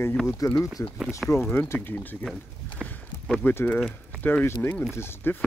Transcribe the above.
And you will dilute the strong hunting genes again. But with the terriers in England, this is different.